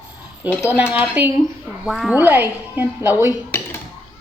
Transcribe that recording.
Luto na ang ating gulay. Yan, lawoy.